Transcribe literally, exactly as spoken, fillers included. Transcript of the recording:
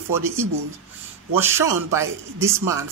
For the Igbos was shown by this man.